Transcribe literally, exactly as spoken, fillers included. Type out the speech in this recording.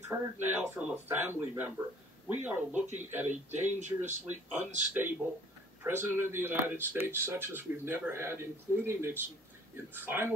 Heard now from a family member. We are looking at a dangerously unstable president of the United States, such as we've never had, including Nixon, in the final.